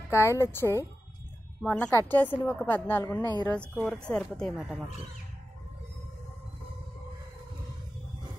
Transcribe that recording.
కాయలు వచ్చాయి. మొన్న కట్ చేసినవి ఒక 14 ఉన్నాయి. ఈరోజు కూరకు సరిపోతాయి అన్నమాట మాకు.